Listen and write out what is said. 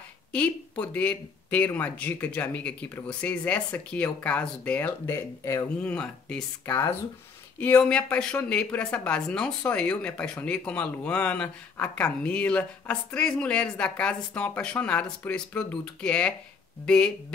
E poder ter uma dica de amiga aqui para vocês. Essa aqui é o caso dela, é uma desse caso. E eu me apaixonei por essa base. Não só eu me apaixonei, como a Luana, a Camila, as três mulheres da casa estão apaixonadas por esse produto, que é BB.